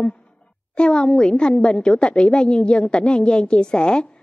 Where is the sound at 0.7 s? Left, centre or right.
Centre.